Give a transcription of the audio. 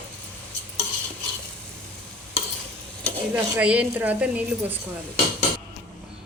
ఇలా ఫ్రై అయిన తర్వాత నీళ్లు పోసుకోవాలి.